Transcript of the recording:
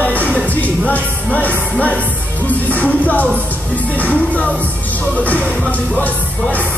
Energy, nice, nice, nice. Du siehst gut aus, ich seh gut aus. Ist schon okay, Mann, ich weiß, weiß.